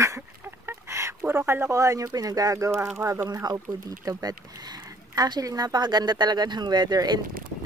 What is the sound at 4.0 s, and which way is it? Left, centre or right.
Speech, right.